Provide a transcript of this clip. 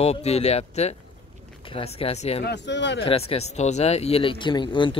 Javob deyilyapti. Kraskasi ham, kraskasi toza, yili 2014.